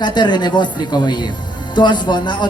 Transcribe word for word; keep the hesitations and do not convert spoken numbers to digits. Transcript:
Катерини Вострікової. Тож вона.